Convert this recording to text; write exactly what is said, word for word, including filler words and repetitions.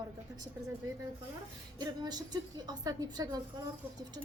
Tak się prezentuje ten kolor. I robimy szybciutki ostatni przegląd kolorków, dziewczyny.